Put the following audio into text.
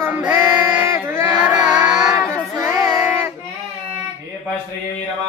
దీపశ్రీ.